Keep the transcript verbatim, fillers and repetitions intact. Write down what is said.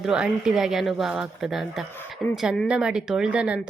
ಅಂಟಿದಾಗೆ ಅನುಭವ ಆಗ್ತದ ಅಂತ. ಇನ್ನು ಚಂದ ಮಾಡಿ ತೊಳೆದ ನಂತರ.